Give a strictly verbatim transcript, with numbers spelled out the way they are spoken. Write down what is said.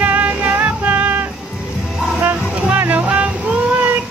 Nga ba? Pumanaw ang buhay.